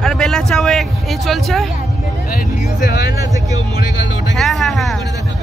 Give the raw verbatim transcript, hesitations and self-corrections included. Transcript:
আর বেলা চাও এই চলছে। নিউজে হয় না যে কেউ মরে গেল, ওটাকে হ্যাঁ হ্যাঁ হ্যাঁ।